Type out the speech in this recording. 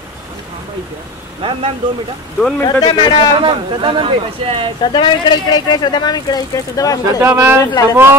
Ma'am, ma'am, 2 मिनिटं. 2 मिनिटं. श्रद्धा madam, श्रद्धा ma'am, श्रद्धा ma'am, इकडे, इकडे, इकडे. श्रद्धा मॅम, इकडे, इकडे. श्रद्धा मॅम. श्रद्धा मॅम समोर.